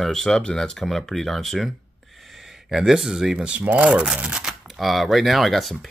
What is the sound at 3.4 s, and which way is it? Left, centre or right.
Speech, right.